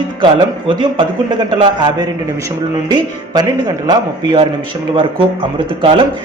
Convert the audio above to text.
కాలం ఉదయం 11:52 నుండి 12:36 వరకు. అమృతకాలం.